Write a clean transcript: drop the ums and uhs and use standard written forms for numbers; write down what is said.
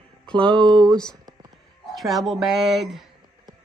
Clothes, travel bag.